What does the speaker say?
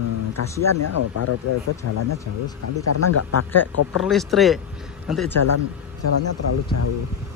Kasihan ya, oh, para itu jalannya jauh sekali karena nggak pakai koper listrik. Nanti jalannya terlalu jauh.